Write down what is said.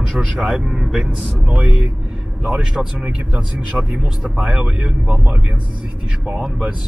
Schon schreiben, wenn es neue Ladestationen gibt, dann sind CHAdeMOs dabei, aber irgendwann mal werden sie sich die sparen, weil es